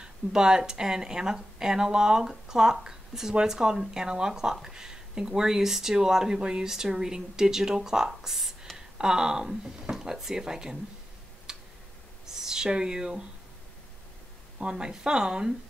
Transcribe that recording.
but an analog clock. This is what it's called, an analog clock. I think we're used to, a lot of people are used to reading digital clocks. Let's see if I can show you on my phone.